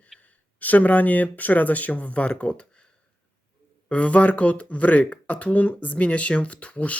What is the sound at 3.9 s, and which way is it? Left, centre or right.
Speech, left.